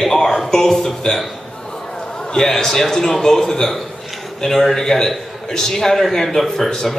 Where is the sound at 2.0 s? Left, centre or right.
Centre.